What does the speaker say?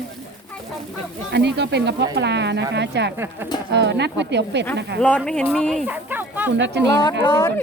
อันนี้ก็เป็นกระเพาะปลานะคะ จาก นัดก๋วยเตี๋ยวเป็ดนะคะ หลอดไม่เห็นมี คุณรัชนีนะคะเป็นคน